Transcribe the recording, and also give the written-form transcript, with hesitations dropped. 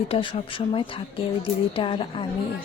সব সময় থাকে, ওই দিদিটা আর আমি।